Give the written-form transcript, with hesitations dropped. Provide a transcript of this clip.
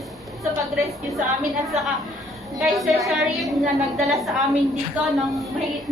Sa pag-rescue sa amin at saka kay Sir Sharif na nagdala sa amin dito ng mahigit.